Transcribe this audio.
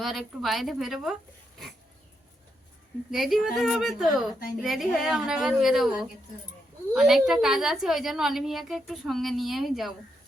এবার একটু বাইরে বেরোবো, রেডি হতে হবে তো, রেডি হয়ে আমরা এবার বেরোবো। অনেকটা কাজ আছে, ওই জন্য অলিভিয়াকে একটু সঙ্গে নিয়ে আমি যাবো।